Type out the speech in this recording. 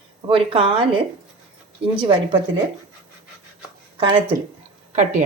അപ്പോൾ ഒരു 1/4 ഇഞ്ച് വലിപ്പത്തിൽ കനത്തിൽ കട്ട് ചെയ്യണം.